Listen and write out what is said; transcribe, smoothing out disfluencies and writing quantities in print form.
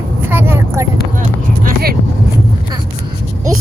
ಕೊಡು. ಹೇಳು.